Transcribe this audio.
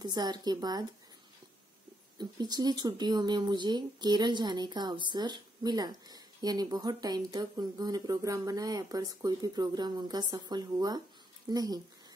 इंतजार के बाद पिछली छुट्टियों में मुझे केरल जाने का अवसर मिला। यानी बहुत टाइम तक उन्होंने प्रोग्राम बनाया पर कोई भी प्रोग्राम उनका सफल हुआ नहीं।